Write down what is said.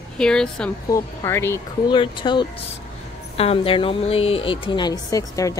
Here is some pool party cooler totes. They're normally $18.96. They're